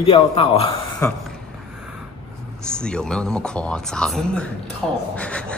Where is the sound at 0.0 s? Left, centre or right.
Centre.